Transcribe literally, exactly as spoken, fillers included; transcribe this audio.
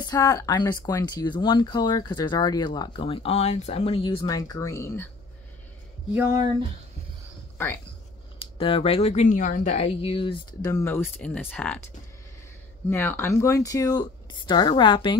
This hat, I'm just going to use one color because there's already a lot going on. So I'm going to use my green yarn. All right, the regular green yarn that I used the most in this hat. Now I'm going to start wrapping.